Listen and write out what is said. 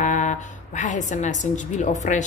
Waxaa haysanaa sanjibiil oo fresh.